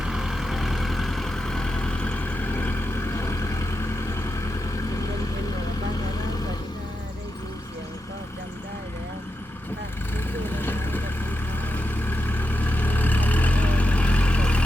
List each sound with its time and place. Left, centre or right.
0.0 s vehicle: centre; by 4.3 s left
10.5 s vehicle: left